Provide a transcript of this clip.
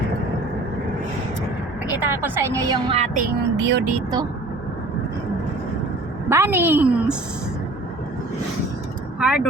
Pakita ko sa inyo yung ating view dito. Bunnings! Hardware.